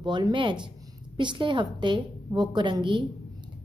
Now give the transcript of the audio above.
Ball match. पिछले हफ्ते वो कोरंगी।